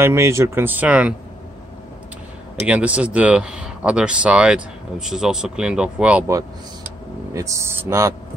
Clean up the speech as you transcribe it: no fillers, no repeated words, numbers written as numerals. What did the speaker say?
My major concern, again, this is the other side, which is also cleaned off well, but it's not.